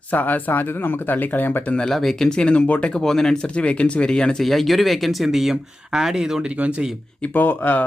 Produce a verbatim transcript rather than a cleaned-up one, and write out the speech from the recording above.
സാധ്യത നമുക്ക് തള്ളിക്കളയാൻ പറ്റുന്നില്ല. വേക്കൻസി ഇനി മുമ്പോട്ടേക്ക് പോകുന്നതിനനുസരിച്ച് വേക്കൻസി വരികയാണ് ചെയ്യുക. ഈ ഒരു വേക്കൻസി എന്ത് ചെയ്യും? ആഡ് ചെയ്തുകൊണ്ടിരിക്കുകയും ചെയ്യും. ഇപ്പോൾ.